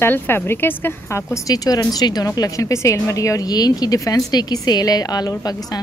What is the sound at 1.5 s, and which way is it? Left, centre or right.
A woman's voice, left.